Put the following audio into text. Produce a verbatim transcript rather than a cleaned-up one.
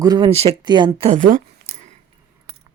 ಗುರುವಿನ ಶಕ್ತಿ ಅಂಥದ್ದು.